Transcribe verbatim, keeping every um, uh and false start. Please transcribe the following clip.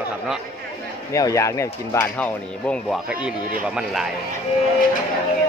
ครับเนาะ แนวอยากแนวกินบ้านเฮานี่บ่งบอกกับอีหลีดีว่ามันหลาย